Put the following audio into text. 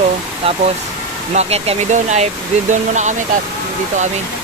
Tapos umakyat kami doon, ay doon muna kami, tapos dito kami.